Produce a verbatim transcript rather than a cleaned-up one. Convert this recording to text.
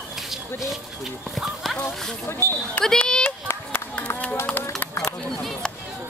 Goodie. Goodie.